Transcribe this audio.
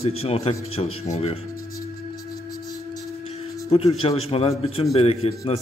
için ortak bir çalışma oluyor. Bu tür çalışmalar bütün bereket,